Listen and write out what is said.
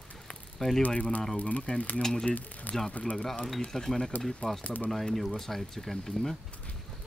पहली बार बना रहा होगा मैं कैंपिंग में, मुझे जहाँ तक लग रहा अभी तक मैंने कभी पास्ता बनाया नहीं होगा शायद से कैंपिंग में।